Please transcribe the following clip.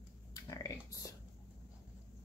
All right.